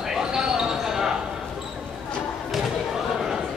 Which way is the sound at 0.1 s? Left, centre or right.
Centre.